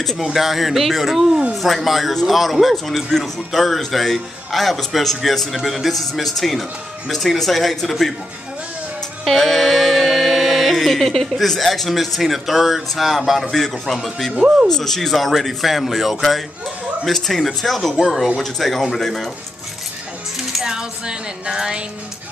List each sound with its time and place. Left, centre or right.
0.2 s a man's voice: centre
9.2 s music: centre
13.5 s a man's voice: centre
14.3 s speech: right
14.7 s a man's voice: centre
20.6 s music: centre